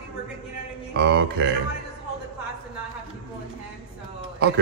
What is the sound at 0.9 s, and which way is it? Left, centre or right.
Speech, right.